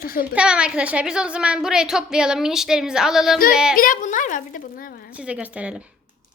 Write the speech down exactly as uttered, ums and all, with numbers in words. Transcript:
Tamam arkadaşlar, biz o zaman burayı toplayalım. Minişlerimizi alalım ve Dur, bir de bunlar var, bir de bunlar var. Size gösterelim.